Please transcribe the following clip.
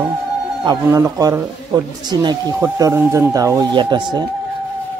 আপোনালোকৰ চিনাকি সত্যৰঞ্জন দাও ইয়াত আছে।